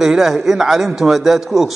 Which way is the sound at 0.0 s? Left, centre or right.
Centre.